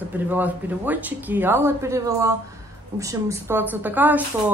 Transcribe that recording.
Перевела в переводчики, и Алла перевела. В общем, ситуация такая, что